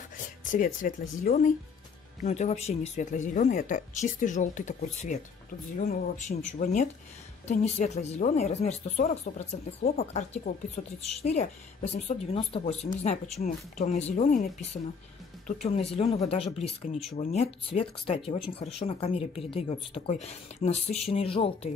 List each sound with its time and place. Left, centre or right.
0.5 s speech: left